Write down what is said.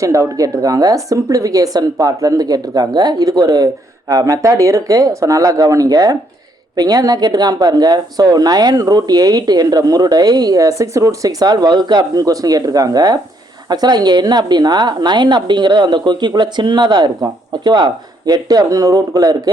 Doubt கேட்டிருக்காங்க. Simplification பார்ட்லேருந்து கேட்டிருக்காங்க. இதுக்கு ஒரு மெத்தட் இருக்குது. ஸோ நல்லா கவனிங்க. இப்போ இங்கே என்ன கேட்டிருக்காங்க பாருங்க. ஸோ 9√8 என்ற முருடை 6√6ஆல் வகுக்க அப்படின்னு கொஸ்டின் கேட்டிருக்காங்க. ஆக்சுவலாக இங்கே என்ன அப்படின்னா 9 அப்படிங்கிறது அந்த கொக்கிக்குள்ளே சின்னதாக இருக்கும். ஓகேவா? 8 அப்படின்னு ரூட்டுக்குள்ளே இருக்குது.